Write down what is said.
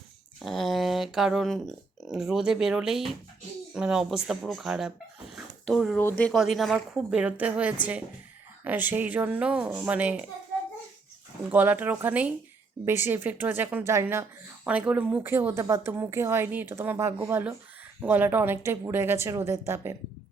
কারণ রোদে বেরোলেই মানে অবস্থা পুরো খারাপ। তো রোদে কদিন আমার খুব বেরোতে হয়েছে, সেই জন্য মানে গলাটার ওখানেই বেশি এফেক্ট হয়েছে। এখন জানি না, অনেকে বলে মুখে হতে পারতো, মুখে হয়নি, এটা তোমার ভাগ্য ভালো। গলাটা অনেকটাই পুড়ে গেছে রোদের তাপে।